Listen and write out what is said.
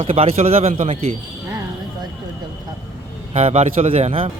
কালকে বাড়ি চলে যাবেন তো নাকি? হ্যাঁ, আমি কাল চলে যাবো, থাক। হ্যাঁ, বাড়ি চলে যাবেন। হ্যাঁ।